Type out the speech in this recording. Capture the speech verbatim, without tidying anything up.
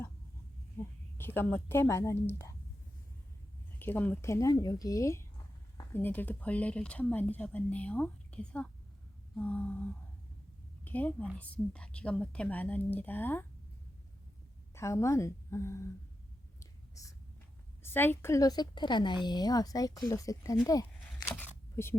기간모태 만원입니다. 기간모태는 여기 얘네들도 벌레를 참 많이 잡았네요. 이렇게 해서 어, 이렇게 많이 있습니다. 기간모태 만원입니다. 다음은 어, 사이클로섹타라는 아이예요. 사이클로섹타인데 보시면.